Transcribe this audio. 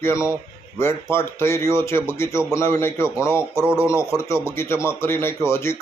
રૂપિયાનો વેડફાટ થઈ રહ્યો છે. બગીચો બનાવી નાખ્યો, ઘણો કરોડોનો ખર્ચો બગીચામાં કરી નાખ્યો, હજી.